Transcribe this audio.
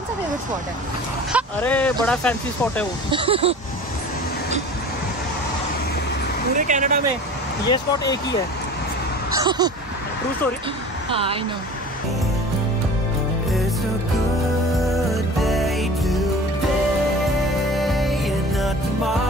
सा favourite spot है? अरे बड़ा फैंसी स्पॉट है वो। पूरे कनाडा में ये स्पॉट एक ही है। True story. हाँ, I know. It's a good day today and not tomorrow.